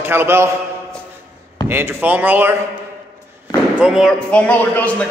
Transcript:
Kettlebell and your foam roller. Foam roller goes in the